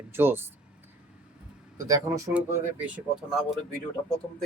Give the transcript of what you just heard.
জোস। তো দেখানো শুরু করে বেশি কথা না বলে ভিডিওটা প্রথম।